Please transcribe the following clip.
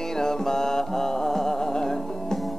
Of my heart.